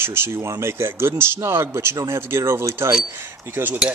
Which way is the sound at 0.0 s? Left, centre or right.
Right.